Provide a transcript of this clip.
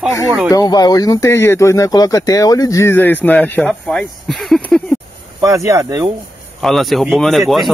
Favor, hoje. Então vai, hoje não tem jeito, hoje nós coloca até óleo diesel aí, se nós achar. Rapaz. Rapaziada, eu... Alan, você roubou meu negócio,